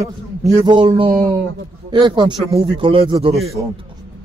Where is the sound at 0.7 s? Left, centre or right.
Centre.